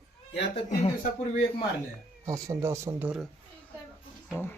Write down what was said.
या तर 3 दिवसापूर्वी एक मारल्या. असून दे, असून धर. हं.